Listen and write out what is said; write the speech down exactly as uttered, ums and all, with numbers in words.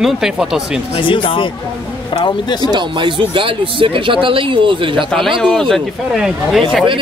Não tem fotossíntese. Mas e o seco? Para umedecer. Então, mas o galho seco ele já tá lenhoso, ele já tá lenhoso, é diferente. Esse aqui.